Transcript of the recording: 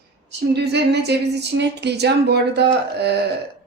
Şimdi üzerine ceviz içine ekleyeceğim. Bu arada